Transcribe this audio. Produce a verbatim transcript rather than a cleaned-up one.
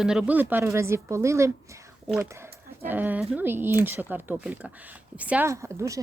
Не робили, пару разів полили. От, е, ну і інша картопелька. Вся дуже.